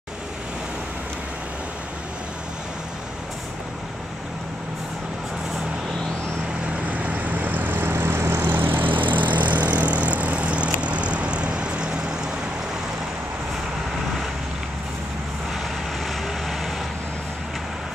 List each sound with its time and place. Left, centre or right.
6.9 s vehicle: right
16.1 s vehicle: centre